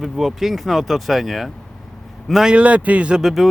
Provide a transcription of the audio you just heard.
Było piękne otoczenie. Najlepiej, żeby były